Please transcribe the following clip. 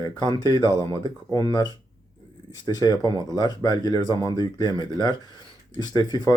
Kante'yi de alamadık. Onlar işte şey yapamadılar. Belgeleri zamanda yükleyemediler. İşte FIFA.